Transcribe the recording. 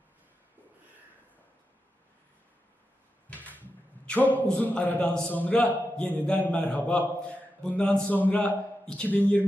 Çok uzun aradan sonra yeniden merhaba. Bundan sonra 2020.